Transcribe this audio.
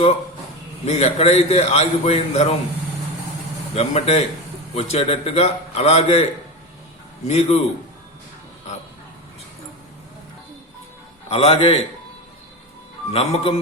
మీకు ఎక్కడైతే ఆగిపోయిన ధనం వెమ్మటే వచ్చేటట్టుగా, అలాగే మీకు అలాగే నమ్మకం.